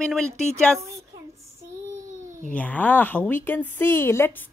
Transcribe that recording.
Will teach us. We can see. Yeah, how we can see. Let's